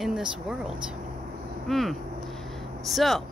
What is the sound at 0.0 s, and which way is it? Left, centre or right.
Speech, centre.